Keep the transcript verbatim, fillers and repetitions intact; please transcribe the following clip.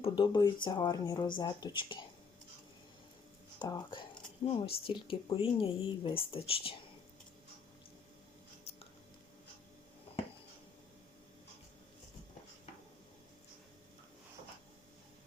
Подобаються гарні розеточки. Так, ну ось тільки коріння їй вистачить.